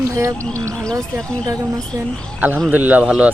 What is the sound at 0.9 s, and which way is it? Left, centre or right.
Speech, right.